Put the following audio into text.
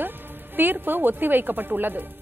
தீர்ப்பு ஒத்திவைக்கப்பட்டுள்ளது.